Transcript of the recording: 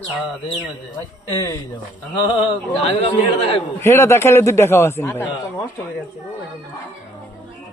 হ্যাঁ, এই যে ভাই। আমি ভাবছি এটা দেখাইবো। হেটা দেখাইলে দুইটা খাওয়া আছেন ভাই। নষ্ট হয়ে যাচ্ছে গো।